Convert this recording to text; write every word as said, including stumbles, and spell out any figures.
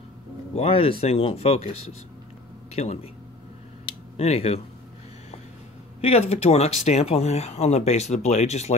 Why this thing won't focus is killing me. Anywho, you got the Victorinox stamp on the on the base of the blade, just like.